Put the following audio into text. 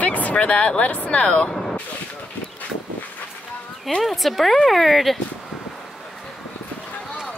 Fix for that, let us know. Yeah, it's a bird.